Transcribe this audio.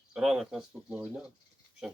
Ранок наступного дня. В общем,